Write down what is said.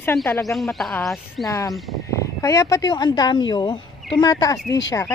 Talagang mataas na, kaya pati yung andamyo, tumataas din siya.